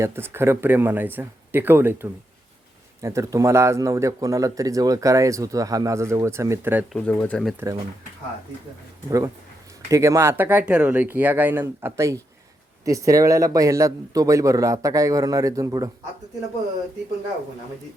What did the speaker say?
यातच खरं प्रेम म्हणायचं, टिकवलं आहे तुम्ही. नाहीतर तुम्हाला आज न उद्या कोणाला तरी जवळ करायचं होतं, हा माझा जवळचा मित्र आहे, तो जवळचा मित्र आहे म्हणून. हा, ते तर आहे. बरोबर, ठीक आहे. मग आता काय ठरवलं आहे की ह्या गायीनं आता तिसऱ्या वेळेला बैला तो बैल भरवला, आता काय भरवणार इथून पुढं? आता तिला ती पण गाव होणार म्हणजे.